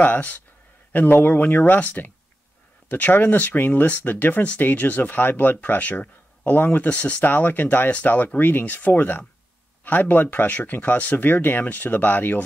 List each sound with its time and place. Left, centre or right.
0.0 s speech: left